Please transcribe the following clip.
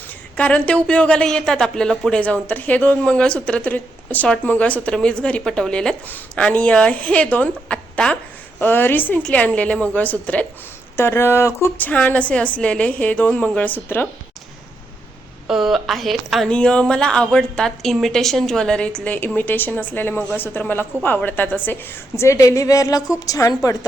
कारण ते उपयोगाला येतात आपल्याला पुढे जाऊन. तर हे दोन मंगळसूत्र तर शॉर्ट मंगळसूत्र मीच घरी पटवलेले आहेत आणि हे दोन आत्ता रिसेंटली आणलेले मंगळसूत्र आहेत. तर खूप छान असे असलेले हे दोन मंगळसूत्र आहेत आणि मला आवडतात. इमिटेशन ज्वेलरीतले इमिटेशन असलेले मंगळसूत्र मला खूप आवडतात, असे जे डेली वेअरला खूप छान पडतं.